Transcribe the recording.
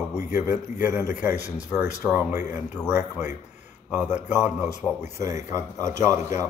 We get indications very strongly and directly that God knows what we think. I jotted down